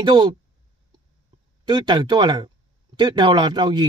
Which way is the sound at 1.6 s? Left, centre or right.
Centre.